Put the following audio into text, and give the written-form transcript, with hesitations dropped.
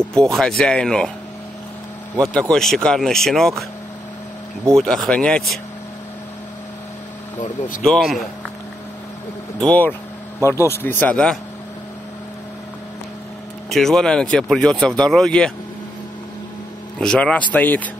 По хозяину. Вот такой шикарный щенок будет охранять дом, двор, мордовские леса, да? Тяжело, наверное, тебе придется в дороге. Жара стоит.